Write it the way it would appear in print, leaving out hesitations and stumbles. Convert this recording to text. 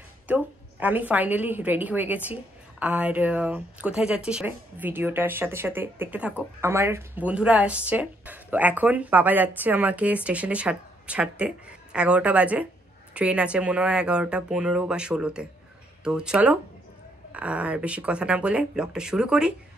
তো আমি finally ready হয়ে গেছি। আর কোথায় যাচ্ছি সে ভিডিওটার সাথে সাথে দেখতে থাকো। আমার বন্ধুরা আসছে, তো এখন বাবা যাচ্ছে আমাকে স্টেশনে ছাড়তে। 11টা বাজে, ট্রেন আছে মনে হয় 11টা 15 বা 16-তে। তো চলো আর বেশি কথা না বলে ব্লগটা শুরু করি।